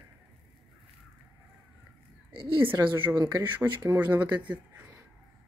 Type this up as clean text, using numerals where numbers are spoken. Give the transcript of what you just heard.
И сразу же вон корешочки. Можно вот эти.